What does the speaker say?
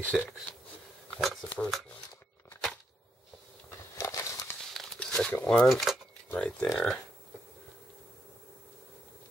That's the first one. The second one, right there.